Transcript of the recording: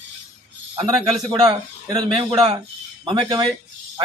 అందరం కలిసి కూడా ఈరోజు మేము కూడా మమేకమై.